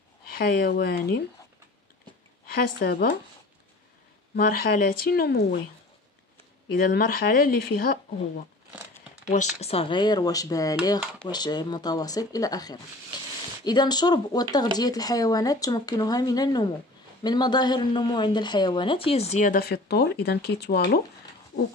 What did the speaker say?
حيوان حسب مرحلة نموه. إذا المرحلة اللي فيها هو، واش صغير، واش بالغ، واش متوسط، إلى آخره. إذا شرب وتغذية الحيوانات تمكنها من النمو. من مظاهر النمو عند الحيوانات هي الزيادة في الطول، إذا كيطوالو.